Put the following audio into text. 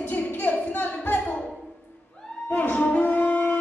9 лет, финальный бэтл.